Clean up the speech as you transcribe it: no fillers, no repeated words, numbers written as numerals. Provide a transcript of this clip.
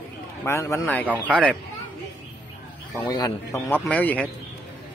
Bánh này còn khá đẹp, còn nguyên hình, không móp méo gì hết.